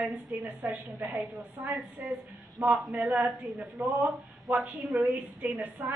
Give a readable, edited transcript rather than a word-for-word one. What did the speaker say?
Dean of Social and Behavioral Sciences, Mark Miller, Dean of Law, Joaquin Ruiz, Dean of